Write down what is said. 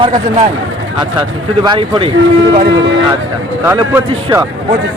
আমার কাছে নাই। আচ্ছা আচ্ছা, শুধু বাড়ি ফোড়ি? শুধু বাড়ি ফোড়ি। আচ্ছা, তাহলে 2500। 2500।